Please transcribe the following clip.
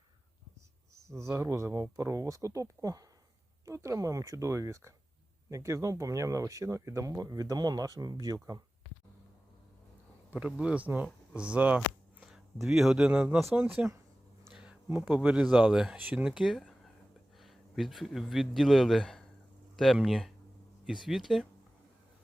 Загрузимо в парову воскотопку, отримаємо чудовий віск, який знову поміняємо на вощину і віддамо нашим бджілкам. Приблизно за 2 години на сонці ми повирізали щільники, відділили темні і світлі.